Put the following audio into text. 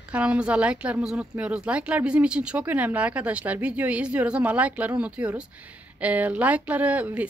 Kanalımıza like'larımızı unutmuyoruz. Like'lar bizim için çok önemli arkadaşlar. Videoyu izliyoruz ama like'ları unutuyoruz. Like'ları